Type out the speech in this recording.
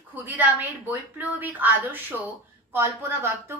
ক্ষুদিরামের বৈপ্লবিক আদর্শ কল্পনা দত্ত।